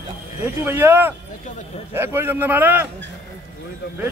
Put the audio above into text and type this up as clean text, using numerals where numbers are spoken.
बेचू भैया, है कोई दम हमारा?